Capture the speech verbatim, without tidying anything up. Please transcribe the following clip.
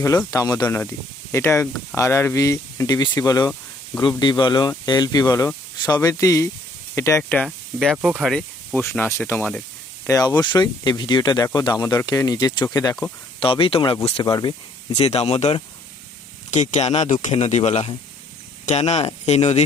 হলো দামোদর নদী। এটা আরআরবি, ডিবিসি বলো, গ্রুপ ডি বলো, এলপি বলো, সবেতেই এটা একটা ব্যাপক হারে প্রশ্ন আসে তোমাদের। তাই অবশ্যই এই ভিডিওটা দেখো, দামোদরকে নিজের চোখে দেখো, তবেই তোমরা বুঝতে পারবে যে দামোদরকে কেন দুঃখের নদী বলা হয়, কেন এই নদী।